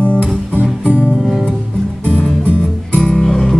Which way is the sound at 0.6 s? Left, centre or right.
Right.